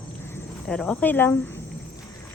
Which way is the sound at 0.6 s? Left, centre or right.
Centre.